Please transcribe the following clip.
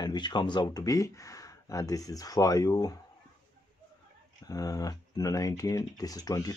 And which comes out to be, and this is 5, 19, this is 20.